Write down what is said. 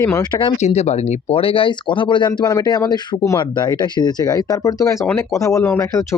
এই মানুষটাকে আমি চিনতে পারিনি। পরে গাইস কথা বলে জানতে পারলাম এটাই আমাদের সুকুমার দা, এটা সেজেছে গাইস। তারপরে তো গাইস অনেক কথা বললাম, আমরা একসাথে ছবি।